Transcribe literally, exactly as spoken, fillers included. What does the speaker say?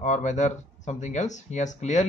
or whether something else. He has clearly